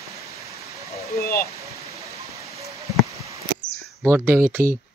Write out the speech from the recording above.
બોરદેવીથી.